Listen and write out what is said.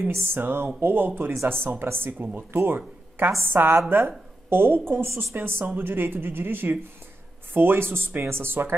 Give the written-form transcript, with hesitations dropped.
Permissão ou autorização para ciclomotor cassada ou com suspensão do direito de dirigir. Foi suspensa sua